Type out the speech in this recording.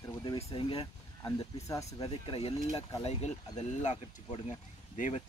உதவி செய்யுங்க. அந்த பிசாசு விதைக்கிற எல்லா கலைகள் அதெல்லாம் அகற்றி போடுங்க. தேவ.